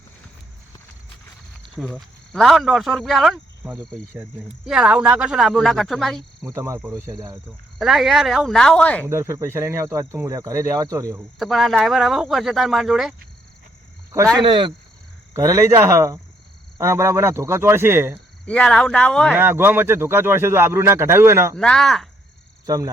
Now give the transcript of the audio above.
શું હે? લાવો ને 150 રૂપિયા આલો ને. મારા જો પૈસા જ નહીં. યાર, આવું ના કરશો ને, આબરૂ ના કરશો ને મારી. હું તમારા ભરોસે જ આવ્યો હતો. એટલે યાર, આવું ના હોય. હું દર ફેર પૈસા લઈને આવતો, આજ તો હું ઘરે રહેવા ચો રહેવું. તો પણ આ ડ્રાઈવર હવે શું કરશે તાર મારી જોડે? કશું ને, ઘરે લઈ જા હ, અને બરાબર ના ધોકા ચોડશે. યાર, આવું ના હોય. ના, ગોમ વચ્ચે ધોકા ચોડશે તો આબરૂ ના કઢાવ્યું હોય ને. ના. ચમ ના?